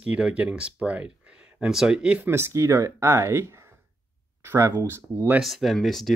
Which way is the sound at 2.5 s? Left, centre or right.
Right.